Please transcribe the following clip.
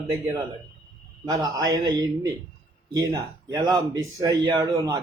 దగ్గర. మరి ఆయన ఎన్ని ఈయన ఎలా మిస్ అయ్యాడో నాకు.